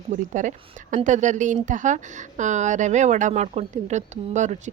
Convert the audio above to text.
ಮುರಿತಾರೆ. ಅಂಥದ್ರಲ್ಲಿ ಇಂತಹ ರವೆ ವಡ ಮಾಡ್ಕೊಂಡು ತಿಂದರೆ ತುಂಬ ರುಚಿ.